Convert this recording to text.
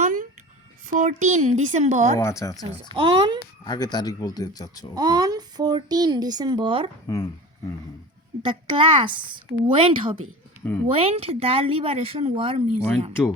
On 14 December. ও আচ্ছা। On আগে তারিখ বলতে চাচ্ছ, okay. On 14 December hmm hmm hmm the class went হবে, went the Liberation War Museum. Went to.